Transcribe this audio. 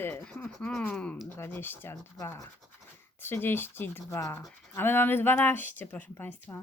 22, 32. A my mamy 12, proszę Państwa.